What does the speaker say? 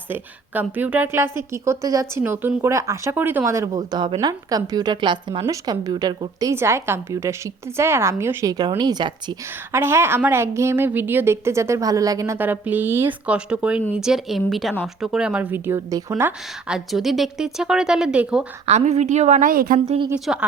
Computer ক্লাসে কী করতে যাচ্ছি নতুন করে আশা করি তোমাদের বলতে হবে না। কম্পিউটার ক্লাসে মানুষ কম্পিউটার করতেই যায়, কম্পিউটার শিখতে যায়, আর আমিও সেই কারণেই যাচ্ছি। আর হ্যাঁ, আমার একঘেয়েমি ভিডিও দেখতে যাদের ভালো লাগে না তারা প্লিজ কষ্ট করে নিজের এমবিটা নষ্ট করে আমার ভিডিও দেখো না। আর যদি দেখতে ইচ্ছা করে তাহলে দেখো, আমি ভিডিও বানাই এখান থেকে কিছু।